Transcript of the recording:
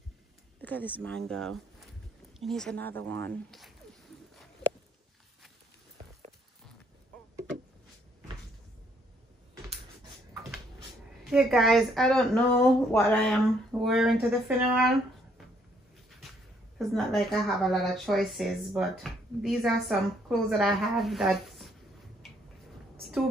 Look at this mango. And here's another one. Hey guys, I don't know what I am wearing to the funeral. It's not like I have a lot of choices, but these are some clothes that I have that's too